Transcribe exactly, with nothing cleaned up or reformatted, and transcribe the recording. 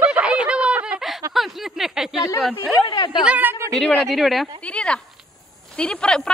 തിരിവിടാ തിരിവിടാ തിരിതാ തിരി.